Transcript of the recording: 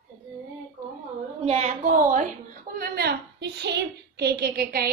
Nhà cô ấy, có mẹ mèo đi xem cái.